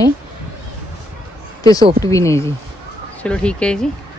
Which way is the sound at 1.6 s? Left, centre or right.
Centre.